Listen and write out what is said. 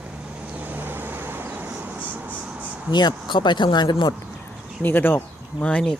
เงียบเข้าไปทำงานกันหมด นี่ก็ดอกไม้นี่